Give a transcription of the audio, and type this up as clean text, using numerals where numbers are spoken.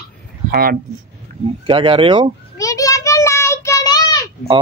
हाँ, क्या कह रहे हो? वीडियो को लाइक करें।